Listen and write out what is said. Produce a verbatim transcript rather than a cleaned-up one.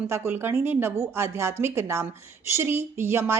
મમતા કુલકર્ણીને નવું આધ્યાત્મિક નામ શ્રી યમાઈ.